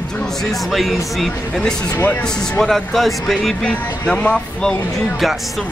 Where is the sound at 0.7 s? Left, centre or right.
Centre.